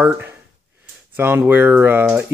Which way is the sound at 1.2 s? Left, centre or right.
Right.